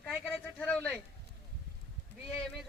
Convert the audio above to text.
काय करायचं ठरवलंय? BA MA.